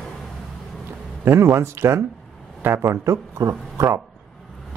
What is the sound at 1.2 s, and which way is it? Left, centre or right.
Speech, right.